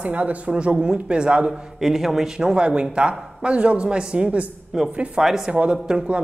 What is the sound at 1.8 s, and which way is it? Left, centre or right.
Speech, centre.